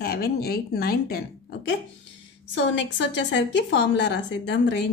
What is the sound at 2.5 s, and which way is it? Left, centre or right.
A woman's voice, left.